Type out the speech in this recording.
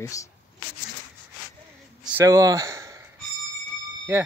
So, yeah.